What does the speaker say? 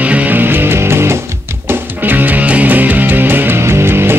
(no speech)